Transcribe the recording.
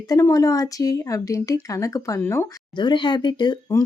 எத்தனை முழம் ஆச்சு அப்படின்ட்டு கணக்கு பண்ணோம். அது ஒரு ஹேபிட்டு.